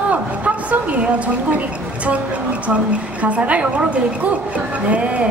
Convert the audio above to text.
팝송이에요. 전곡이 전 가사가 영어로 돼 있고, 네.